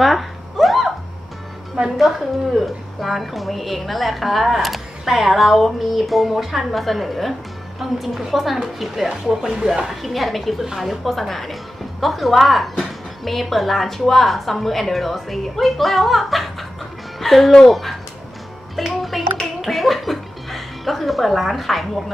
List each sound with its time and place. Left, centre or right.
0.0 s a sound: centre
2.0 s a woman's voice: centre
6.7 s speech: centre
7.8 s speech: centre
9.5 s speech: right
9.8 s speech: centre